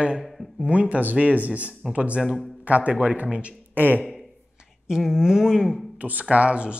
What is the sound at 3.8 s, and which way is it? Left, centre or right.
Speech, right.